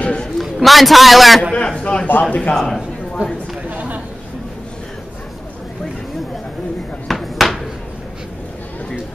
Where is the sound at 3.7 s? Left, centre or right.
Right.